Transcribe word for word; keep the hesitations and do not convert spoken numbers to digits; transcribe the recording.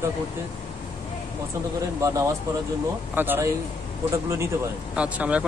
করতে পছন্দ করেন বা নামাজ পড়ার জন্য, আচ্ছা। তারা এই প্রোডাক্টগুলো নিতে পারেন। আচ্ছা, আমরা এখন।